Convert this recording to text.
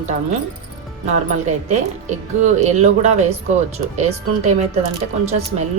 నార్మల్గా అయితే egg yellow కూడా వేసుకోవచ్చు. వేసుకుంటే ఏమవుతుందంటే కొంచెం స్మెల్.